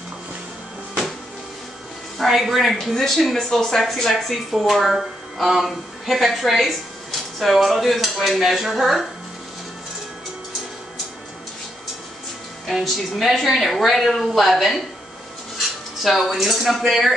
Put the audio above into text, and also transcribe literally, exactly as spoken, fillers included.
All right, we're gonna position Miss Little Sexy Lexi for um, hip x-rays. So what I'll do is I'll go ahead and measure her. And she's measuring it right at eleven. So when you're looking up there,